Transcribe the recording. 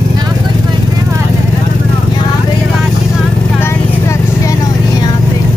यहाँ कुछ बनने वाला है, यहाँ पे कंस्ट्रक्शन हो रही है यहाँ पे।